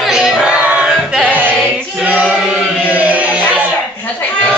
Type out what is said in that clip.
Happy birthday to you.